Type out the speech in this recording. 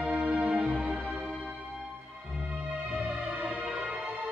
(no speech)